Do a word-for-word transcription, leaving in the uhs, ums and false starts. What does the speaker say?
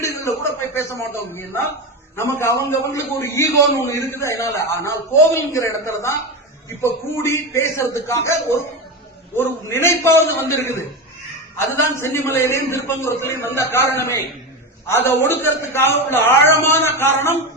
வீடுகள்ல கூட போய் பேச மாட்டோம். ஏன்னா நமக்கு அவங்க அவங்களுக்கு ஒரு ஈகோன்னு ஒண்ணு இருக்குது. அதனால ஆனால் கோவில்ங்கிற இடத்துலதான் இப்ப கூடி பேசுறதுக்காக ஒரு ஒரு நினைப்பாவது வந்திருக்குது. அதுதான் சென்னிமலையிலையும் திருப்பங்குன்றத்திலையும் வந்த காரணமே. அதை ஒடுக்கிறதுக்காக உள்ள ஆழமான காரணம்.